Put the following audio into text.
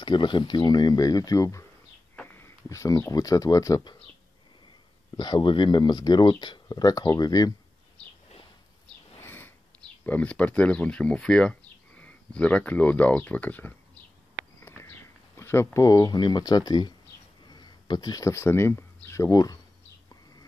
אזכיר לכם, תהיו מנויים ביוטיוב. יש לנו קבוצת וואטסאפ לחובבים במסגרות, רק חובבים. והמספר טלפון שמופיע זה רק להודעות, בבקשה. עכשיו פה אני מצאתי פטיש תפסנים שבור.